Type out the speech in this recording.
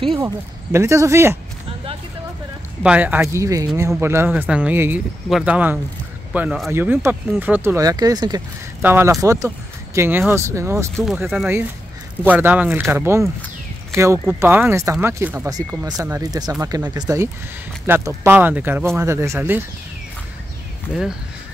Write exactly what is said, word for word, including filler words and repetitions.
Fijo. Venite, Sofía. Anda, aquí te voy a esperar. Vaya, allí ven esos volados que están ahí, ahí guardaban. Bueno, yo vi un, un rótulo allá que dicen que estaba la foto, que en esos, en esos tubos que están ahí guardaban el carbón que ocupaban estas máquinas, así como esa nariz de esa máquina que está ahí, la topaban de carbón antes de salir. ¿Ven?